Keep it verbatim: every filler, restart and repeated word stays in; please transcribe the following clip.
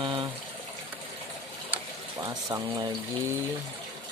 Pasang lagi.